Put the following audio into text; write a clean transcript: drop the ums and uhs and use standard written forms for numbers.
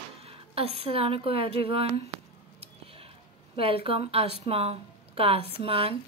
Assalamualaikum everyone. Welcome Asma Kasman.